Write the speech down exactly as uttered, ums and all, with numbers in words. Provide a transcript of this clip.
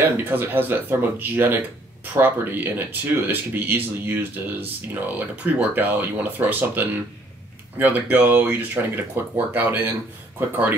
And because it has that thermogenic property in it too, this could be easily used as, you know, like a pre-workout. You want to throw something, you're on the go, you're just trying to get a quick workout in, quick cardio.